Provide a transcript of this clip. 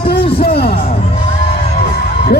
Tisa.